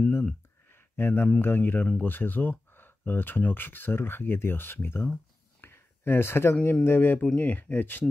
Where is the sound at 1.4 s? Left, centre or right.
Left.